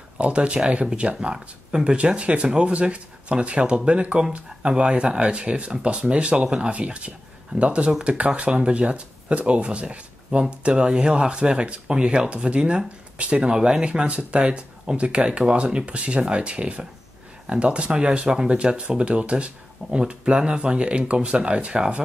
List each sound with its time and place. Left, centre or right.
0.2 s speech: right